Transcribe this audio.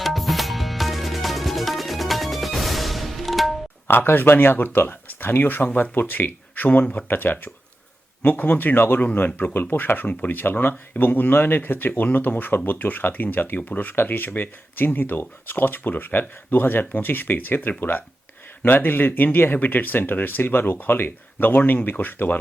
আকাশবাণী আগরতলা, স্থানীয় সংবাদ পড়ছি সুমন ভট্টাচার্য। মুখ্যমন্ত্রী নগর উন্নয়ন প্রকল্প শাসন পরিচালনা এবং উন্নয়নের ক্ষেত্রে অন্যতম সর্বোচ্চ স্বাধীন জাতীয় পুরস্কার হিসেবে চিহ্নিত স্কচ পুরস্কার 2025 পেয়েছে ত্রিপুরা। নয়াদিল্লির ইন্ডিয়া হ্যাবিটেট সেন্টারের সিলভার ওক হলে গভর্নিং বিকশিত ভারত।